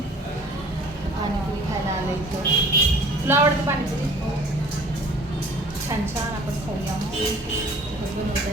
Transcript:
पाणीपुरी खायला आलं इथं. तुला आवडते पाणीपुरी? हो. छान छान, आपण खाऊया मग. बनवत.